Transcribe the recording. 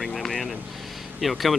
Bring them in and, you know, coming.